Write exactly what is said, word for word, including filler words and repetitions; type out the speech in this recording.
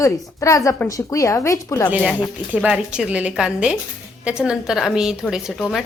तर आज आपण शिकूया व्हेज पुलाव. आहेत इथे बारीक चिरलेले कांदे, त्याच्यानंतर आम्ही थोडेसे टोमॅटो.